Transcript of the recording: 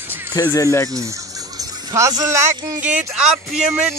Peselacken. Paselacken geht ab hier mit.